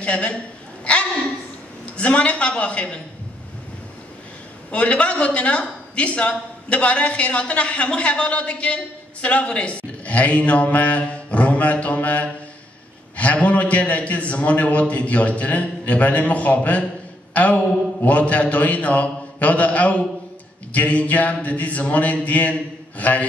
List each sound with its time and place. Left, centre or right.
0.0 s a man's voice: left
0.9 s a sound: left
2.0 s a man's voice: left
4.6 s a man's voice: left
17.3 s a sound: left
18.0 s a man's voice: left